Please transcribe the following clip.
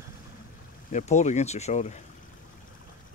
Yeah, pull it against your shoulder.